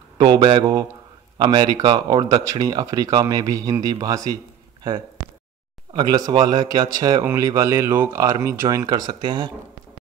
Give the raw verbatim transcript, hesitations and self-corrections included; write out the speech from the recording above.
Tobago, America और दक्षिणी Africa में भी हिंदी भाषी है। अगला सवाल है, क्या छः उंगली वाले लोग आर्मी ज्वाइन कर सकते हैं?